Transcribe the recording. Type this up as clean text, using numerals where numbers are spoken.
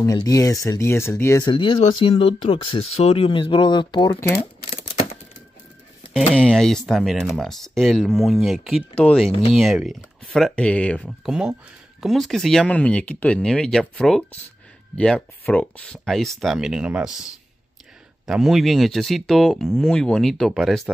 El 10, el 10, el 10, el 10 va siendo otro accesorio, mis brothers, porque ahí está, miren nomás, el muñequito de nieve. ¿Cómo es que se llama el muñequito de nieve? Jack Frost. Jack Frost. Ahí está, miren nomás. Está muy bien hechecito, muy bonito para esta.